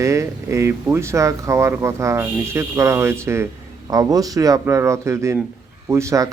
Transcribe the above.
এই পুঁই শাক খাওয়ার কথা নিষেধ করা হয়েছে। অবশ্যই আপনার রথের দিন পুঁই শাক।